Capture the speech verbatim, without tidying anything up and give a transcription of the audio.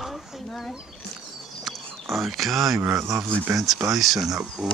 Okay, we're at lovely Bent's Basin at